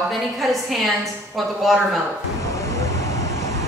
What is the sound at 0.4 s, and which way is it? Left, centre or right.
A woman's voice, centre.